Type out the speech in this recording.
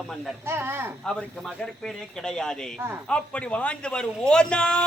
மன்னர். அவருக்கு மகர் பேரே கிடையாது. அப்படி வாழ்ந்து வரும் ஓர்.